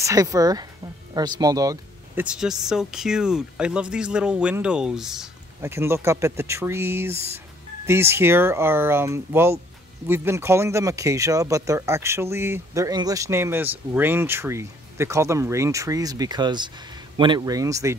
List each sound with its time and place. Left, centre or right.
0.0 s speech: centre